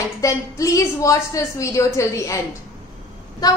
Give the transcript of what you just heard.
Then please watch this video till the end. Now